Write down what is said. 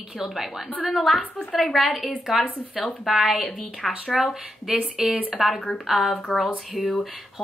Killed by one. So then the last book that I read is Goddess of Filth by V. Castro. This is about a group of girls who